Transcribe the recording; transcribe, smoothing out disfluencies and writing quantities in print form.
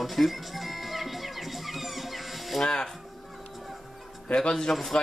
Typ. Ach. Der konnte sich noch befreien.